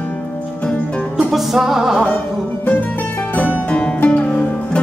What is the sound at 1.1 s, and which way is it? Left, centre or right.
Music, centre.